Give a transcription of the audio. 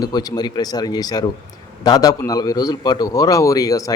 ముందుకు వచ్చి మరీ ప్రచారం చేశారు. దాదాపు 40 రోజుల పాటు హోరాహోరీగా.